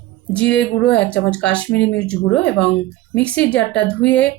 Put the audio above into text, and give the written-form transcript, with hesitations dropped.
জিরে গুঁড়ো, 1 চামচ কাশ্মীরি মির্চ গুঁড়ো এবং মিক্সির জারটা ধুয়ে।